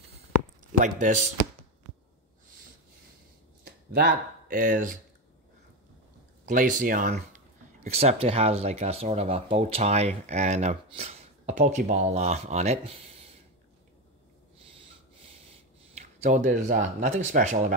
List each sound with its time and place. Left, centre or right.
0.7 s speech: right
3.6 s speech: right
6.4 s speech: right
15.1 s a sound: right